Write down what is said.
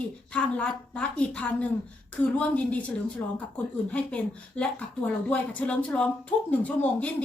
ทางลัดนะอีกทางหนึ่งคือร่วมยินดีเฉลิมฉลองกับคนอื่นให้เป็นและกับตัวเราด้วยค่ะเฉลิมฉลองทุก1 ชั่วโมงยิน